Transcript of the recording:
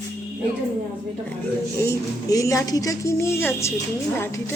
এইটা নিয়ে আসবে, এটা ভালো। এই লাঠিটা কি নিয়ে যাচ্ছ তুমি? লাঠিটা?